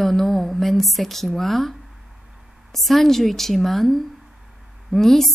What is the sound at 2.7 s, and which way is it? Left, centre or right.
A woman's voice, centre.